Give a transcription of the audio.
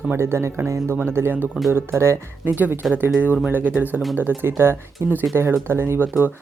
ಮಾಡಿದ್ದಾನೆ ಕಣೆ ಎಂದು ಮನದಲ್ಲಿ ಅಂದುಕೊಂಡಿರುತ್ತಾರೆ. ನಿಜ ವಿಚಾರ ಊರ್ಮಿಳೆಗೆ ತಿಳಿಸಲು ಮುಂದಾದ ಸೀತಾ. ಇನ್ನು ಸೀತಾ ಹೇಳುತ್ತಾಳೆ, ಇವತ್ತು.